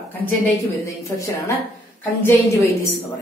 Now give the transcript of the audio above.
കൺജങ്ക്റ്റൈവയ്ക്ക് വരുന്ന ഇൻഫെക്ഷൻ ആണ് കൺജങ്ക്റ്റിവൈറ്റിസ് എന്ന് പറയുന്നത്.